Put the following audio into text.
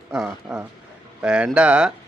ആ ആ വേണ്ട.